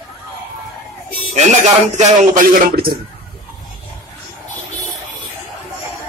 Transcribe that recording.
என்ன காரணத்துக்காக உங்க பள்ளிக்கூடம் பிடிச்சிருக்கு?